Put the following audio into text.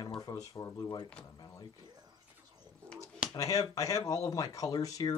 Manamorphose for blue white Mana Leak. Yeah, And I have all of my colors here.